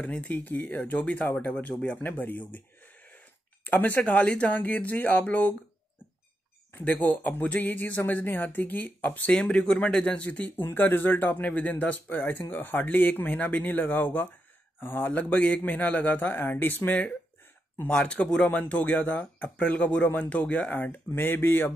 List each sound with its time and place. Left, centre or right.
0.0 s speech: centre
2.5 s a sound: left
3.6 s speech: left
6.7 s speech: left
9.3 s speech: centre; by 16.9 s left
17.8 s speech: centre